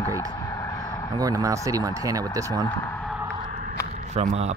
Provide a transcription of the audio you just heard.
Great. I'm going to Miles City, Montana with this one from